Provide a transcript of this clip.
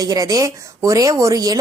ஒரே ஒரு